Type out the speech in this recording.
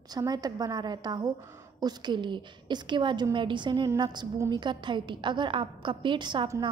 समय तक बना रहता हो उसके लिए। इसके बाद जो मेडिसिन है नक्स वोमिका 30। अगर आपका पेट साफ ना।